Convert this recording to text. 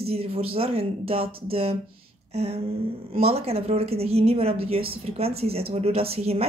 Die ervoor zorgen dat de mannelijke en de vrouwelijke energie niet meer op de juiste frequentie zitten, waardoor dat ze geen